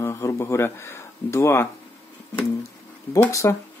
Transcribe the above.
Грубо говоря, два бокса.